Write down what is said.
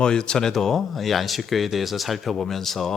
전에도 이 안식교에 대해서 살펴보면서